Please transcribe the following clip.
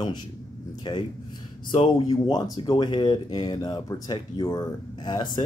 Don't you? Okay. So you want to go ahead and protect your assets.